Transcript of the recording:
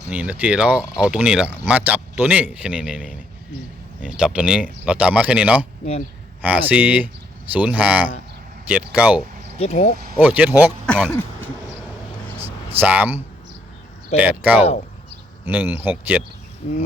นี่นะที่เราเอาตรงนี้ละมาจับตัวนี้แค่นี้นี่นี่นี่ อืม นี่จับตัวนี้เราจับมาแค่นี้เนาะ แม่น 54 05 79 76 โอ้76นอน389 167 อืม